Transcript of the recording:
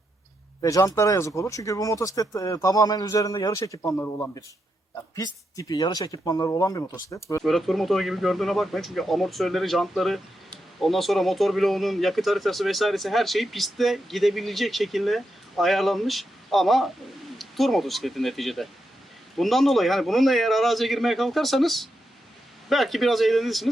Ve jantlara yazık olur. Çünkü bu motosiklet tamamen üzerinde yarış ekipmanları olan bir, yani pist tipi yarış ekipmanları olan bir motosiklet. Böyle tur motoru gibi gördüğüne bakmayın. Çünkü amortisörleri, jantları, ondan sonra motor bloğunun yakıt haritası vesairesi her şeyi pistte gidebilecek şekilde ayarlanmış ama tur motosikleti neticede. Bundan dolayı hani bununla eğer araziye girmeye kalkarsanız belki biraz eğlenirsiniz.